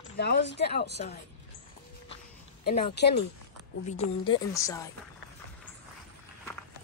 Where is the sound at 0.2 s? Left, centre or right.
Left.